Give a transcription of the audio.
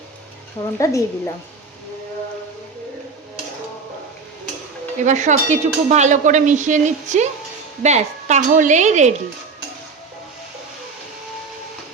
ফোড়নটা দিয়ে দিলাম। এবার সব কিছু খুব ভালো করে মিশিয়ে নিচ্ছি, ব্যাস তাহলেই রেডি।